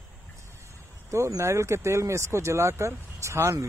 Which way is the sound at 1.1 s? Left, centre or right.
Right.